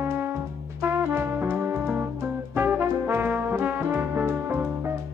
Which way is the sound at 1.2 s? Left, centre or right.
Right.